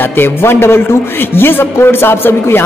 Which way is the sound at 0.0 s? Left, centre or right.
Left.